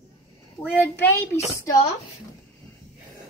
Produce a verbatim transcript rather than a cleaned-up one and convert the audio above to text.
Weird baby stuff.